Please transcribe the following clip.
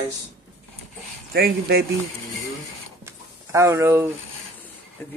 Thank you, baby. I don't know if